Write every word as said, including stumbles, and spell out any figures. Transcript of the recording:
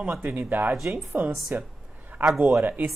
à maternidade e à infância. Agora, esse